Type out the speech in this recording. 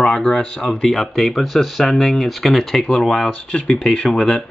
Progress of the update, but it's ascending. It's going to take a little while, so just be patient with it.